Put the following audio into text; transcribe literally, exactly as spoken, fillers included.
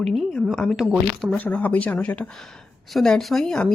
করিনি। আমি আমি তো গরিব, তোমরা সবাই জানো সেটা। So that's why আমি।